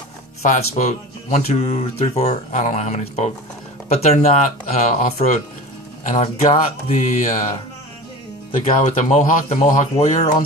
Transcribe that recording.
5 spoke, 1, 2, 3, 4, I don't know how many spoke, but they're not off-road. And I've got the guy with the mohawk Warrior on